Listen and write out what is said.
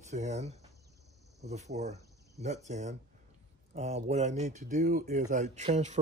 In, the four nuts in. What I need to do is I transfer.